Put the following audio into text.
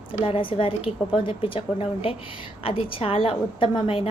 తులారాశి వారికి కోపం తెప్పించకుండా ఉంటే అది చాలా ఉత్తమమైన.